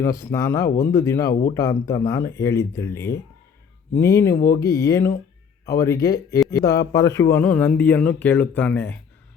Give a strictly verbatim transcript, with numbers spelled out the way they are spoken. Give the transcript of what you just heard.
ಸ್ನಾನ, ಒಂದು ದಿನ ಊಟ ಅಂತ ನಾನು ಹೇಳಿದ್ದಲ್ಲಿ ನೀನು ಹೋಗಿ ಏನು ಅವರಿಗೆ ಅಂತ ಪರಶಿವನು ನಂದಿಯನ್ನು ಕೇಳುತ್ತಾನೆ.